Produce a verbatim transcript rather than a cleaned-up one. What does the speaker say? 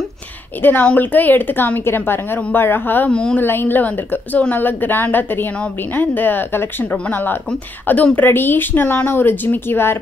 இதை நான் உங்களுக்கு எடுத்து காமிக்கிறேன் பாருங்கள். ரொம்ப அழகாக மூணு லைனில் வந்திருக்கு. ஸோ நல்லா கிராண்டாக தெரியணும் அப்படின்னா இந்த கலெக்ஷன் ரொம்ப நல்லாயிருக்கும். அதுவும் ட்ரெடிஷ்னலான ஒரு ஜிமிக்கி வேர்.